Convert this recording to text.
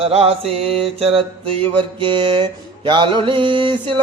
ராசேச்சரத்து இவர்க்கே யாழொலி சில.